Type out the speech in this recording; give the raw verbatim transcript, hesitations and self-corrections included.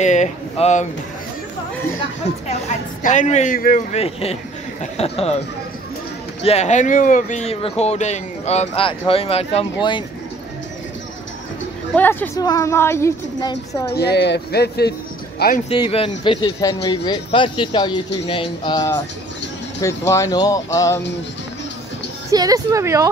Yeah, um, Henry will be, um, yeah, Henry will be recording um, at home at some point. Well, that's just one of my YouTube names, so yeah. Yeah, this is, I'm Stephen, this is Henry, that's just our YouTube name, uh, because why not? Um, So yeah, this is where we are.